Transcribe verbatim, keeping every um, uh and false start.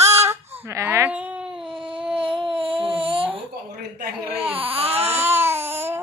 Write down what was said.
Eh. Oh, kok ngerinteh-ngerinteh.